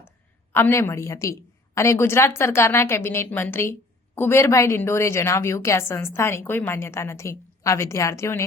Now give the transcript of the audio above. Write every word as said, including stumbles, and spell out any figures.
અમને મળી હતી અને ગુજરાત સરકારના કેબિનેટ મંત્રી કુબેરભાઈ ડિંડોરે જણાવ્યું કે આ સંસ્થાની કોઈ માન્યતા નથી. આ વિદ્યાર્થીઓને.